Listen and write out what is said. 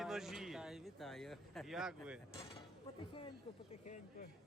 Ножі. Вітаю, вітаю. Як ви? Потихеньку, потихеньку.